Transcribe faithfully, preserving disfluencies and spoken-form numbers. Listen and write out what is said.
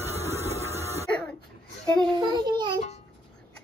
Give me.